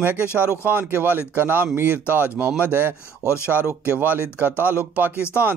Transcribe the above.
है कि शाहरुख खान के वालिद का नाम मीर ताज मोहम्मद है और शाहरुख के वालिद का ताल्लुक पाकिस्तान।